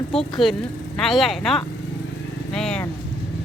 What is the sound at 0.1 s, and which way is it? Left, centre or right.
Speech, centre.